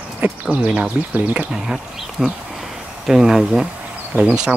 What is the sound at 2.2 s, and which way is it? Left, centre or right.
Speech, centre.